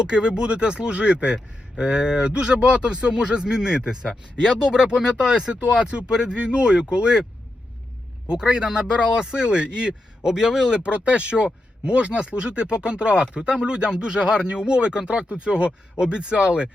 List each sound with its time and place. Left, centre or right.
0.0 s speech: right
8.3 s speech: centre
10.8 s speech: right